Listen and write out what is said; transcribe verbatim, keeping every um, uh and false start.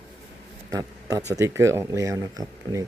ตัดตัดสติกเกอร์ออกแล้วนะครับนี่